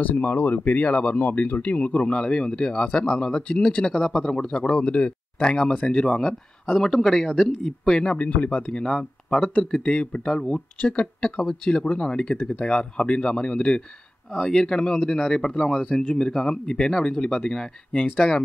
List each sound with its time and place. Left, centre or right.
0.0 s speech: left
2.0 s speech: left
4.6 s speech: left
6.7 s speech: centre
8.2 s speech: left
8.5 s speech: left
14.3 s speech: centre; by 18.4 s left